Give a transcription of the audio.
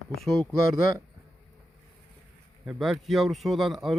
Bu soğuklarda belki yavrusu olan arı.